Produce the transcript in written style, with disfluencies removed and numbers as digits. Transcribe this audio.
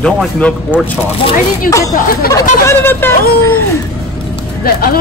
Don't like milk or chocolate. Why didn't you get the other one? I forgot about that. Oh, the other